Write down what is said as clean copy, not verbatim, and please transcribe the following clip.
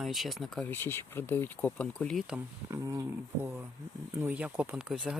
Чесно кажучи, чи продають копанку літом, бо, ну, я копанкою взагалі.